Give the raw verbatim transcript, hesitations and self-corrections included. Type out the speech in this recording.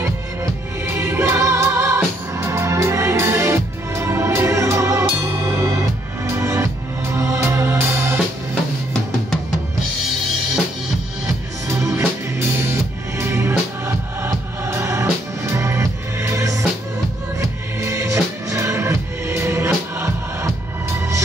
你平安，源源永流。